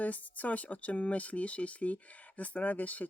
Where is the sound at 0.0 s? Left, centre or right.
Left.